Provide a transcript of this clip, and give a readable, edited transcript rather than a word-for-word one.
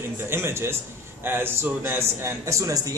The images as soon as the